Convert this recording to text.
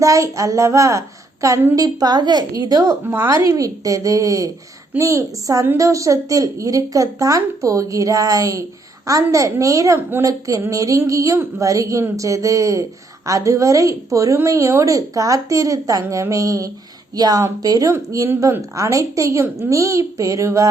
அல்லவா? கண்டிப்பாக இதோ மாறிவிட்டது. நீ சந்தோஷத்தில் இருக்கத்தான் போகிறாய். அந்த நேரம் உனக்கு நெருங்கியும் வருகின்றது. அதுவரை பொறுமையோடு காத்திரு தங்கமே. யாம் பெறும் இன்பம் அனைத்தையும் நீ பெறுவாய்.